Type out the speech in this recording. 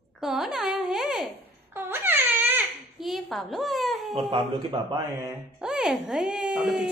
कौन आया है? कौन आया? ये पाब्लो आया है। और पाब्लो के पापा आए हैं। ओए होए। पाब्लो।